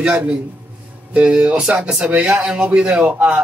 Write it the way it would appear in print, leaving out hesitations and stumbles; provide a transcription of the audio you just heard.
Yailin. O sea, que se veía en los videos a